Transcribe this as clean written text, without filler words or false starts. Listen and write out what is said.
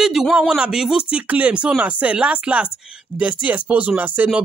The one wey una be even still claim say una sell, last last, dem still expose una say no.